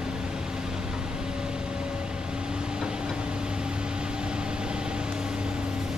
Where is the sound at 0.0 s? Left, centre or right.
Centre.